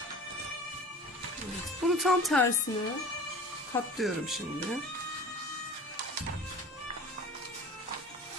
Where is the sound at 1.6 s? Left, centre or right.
Centre.